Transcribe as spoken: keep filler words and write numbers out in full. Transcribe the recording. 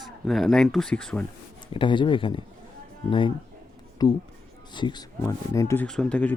nine two six one এটা হয়ে যাবে এখানে nine two six one nine two six one থেকে যদি।